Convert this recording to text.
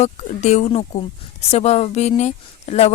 देऊ नको. सबबीने.